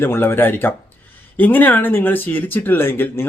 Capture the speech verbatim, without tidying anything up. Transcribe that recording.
ശീലമുള്ളവരായിരിക്കാം. ഇങ്ങനെയാണ് നിങ്ങൾ ശീലിച്ചിട്ടുള്ളതെങ്കിൽ നിങ്ങൾ.